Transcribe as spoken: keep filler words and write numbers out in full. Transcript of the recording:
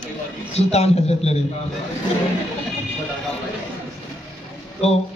Sultan Hazretleri. To.